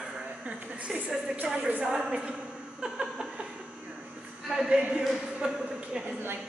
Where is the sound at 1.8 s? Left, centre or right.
Centre.